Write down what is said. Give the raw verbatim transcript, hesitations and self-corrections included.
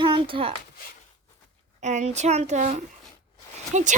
Çanta. Yani çanta. Yani.